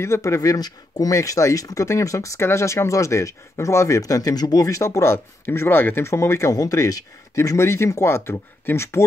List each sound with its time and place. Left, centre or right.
0.0 s speech: left
7.5 s speech: left